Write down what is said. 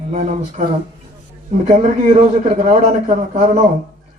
నా నమస్కారం. మీకందరికీ ఈరోజు ఇక్కడికి రావడానికి కారణం,